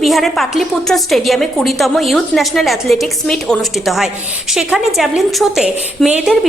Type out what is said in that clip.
বিহারের পাটলিপুত্র স্টেডিয়ামে 20তম youth national athletics meet অনুষ্ঠিত হয়। সেখানে জ্যাভলিন থ্রোতে মেয়েদের